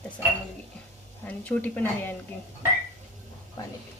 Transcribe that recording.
तसा मुलगी आणि छोटी पण आहे आणखी. पाणी.